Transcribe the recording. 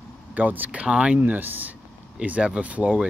God's kindness is ever flowing.